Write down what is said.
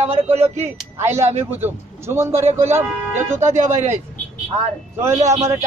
আমার কইলো কি আইলে আমি বুঝুম। সুমন বাড়িয়ে কইলাম যে জুতা দিয়া বাইরে আইস, আর সোহেলে আমার।